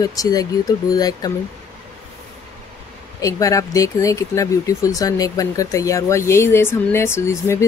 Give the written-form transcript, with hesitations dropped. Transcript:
अच्छी लगी हो तो do like comment. एक बार आप देख रहे हैं कितना ब्यूटीफुल सा नेक बनकर तैयार हुआ। यही लेस हमने सीरीज में भी।